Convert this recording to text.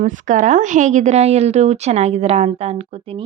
ನಮಸ್ಕಾರ, ಹೇಗಿದ್ದೀರಾ ಎಲ್ಲರೂ? ಚೆನ್ನಾಗಿದ್ದೀರಾ ಅಂತ ಅನ್ಕೋತೀನಿ.